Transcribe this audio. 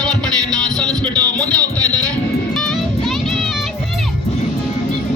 ಸಮರ್ಪಣೆಯನ್ನ ಸಲ್ಲಿಸ್ಬಿಟ್ಟು ಮುಂದೆ ಹೋಗ್ತಾ ಇದ್ದಾರೆ.